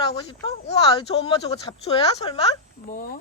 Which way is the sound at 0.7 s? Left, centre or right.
Centre.